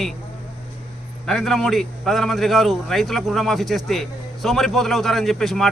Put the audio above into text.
నరేంద్ర మోడీ ప్రధానమంత్రి గారు రైతులకు రుణమాఫీ చేస్తే సోమరిపోతులు అవుతారని చెప్పేసి.